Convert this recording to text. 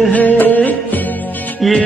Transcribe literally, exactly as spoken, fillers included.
है। ये।